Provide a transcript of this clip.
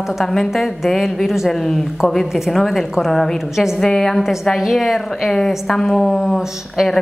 Totalmente del virus del COVID-19, del coronavirus. Desde antes de ayer estamos.